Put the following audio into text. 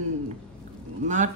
Merch.